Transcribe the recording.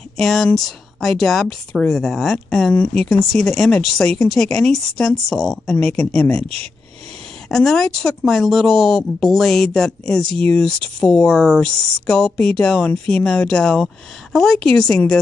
And I dabbed through that, and you can see the image. So you can take any stencil and make an image. And then I took my little blade that is used for Sculpey dough and Fimo dough. I like using